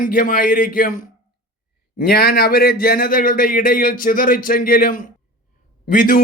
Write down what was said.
അസംഖ്യമായിരിക്കും. ഞാൻ അവരെ ജനതകളുടെ ഇടയിൽ ചിതറിച്ചെങ്കിലും.